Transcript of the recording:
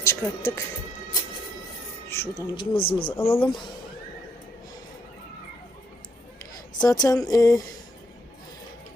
Çıkarttık. Şuradan cımbızımızı alalım. Zaten.